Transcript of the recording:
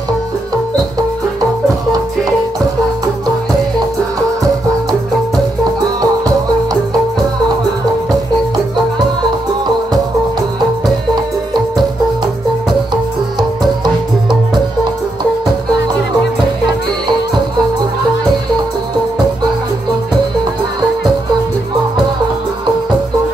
(no speech)